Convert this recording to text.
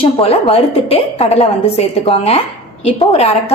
போல் வறுத்துட்டு கடலை வந்து சேர்த்துக்கோங்க. இப்போ ஒரு அரை கப்